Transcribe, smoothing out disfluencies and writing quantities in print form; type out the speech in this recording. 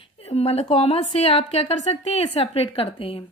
मतलब कॉमा से आप क्या कर सकते हैं, सेपरेट करते हैं।